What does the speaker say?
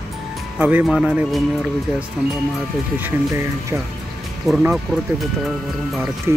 अभिमानाने भूमीवर विजयस्तंभ महादजी शिंदे यांच्या पूर्णाकृती पुतळ्यावरून भारतीय.